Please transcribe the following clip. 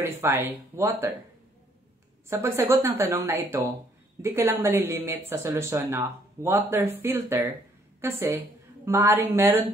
Purify water? Sa pagsagot ng tanong na ito, di ka lang malilimit sa solusyon na water filter kasi maaring meron